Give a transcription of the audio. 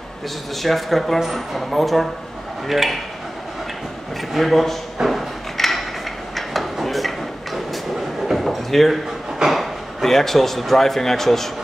This is the shaft coupler for the motor. Here with the gearbox. Here. And here the axles, the driving axles.